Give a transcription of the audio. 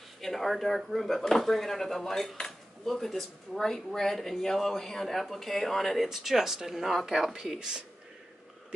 In our dark room, but let me bring it under the light. Look at this bright red and yellow hand applique on it. It's just a knockout piece.